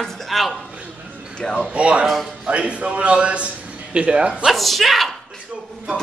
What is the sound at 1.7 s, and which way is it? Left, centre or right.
A man's voice, right.